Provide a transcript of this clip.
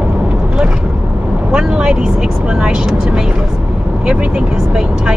Look, one lady's explanation to me was everything has been taken.